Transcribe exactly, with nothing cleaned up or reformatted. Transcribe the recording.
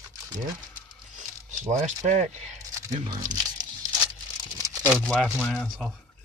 Yeah. It's the last pack. I would laugh my ass off.